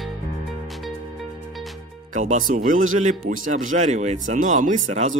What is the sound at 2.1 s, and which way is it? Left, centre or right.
Speech, right.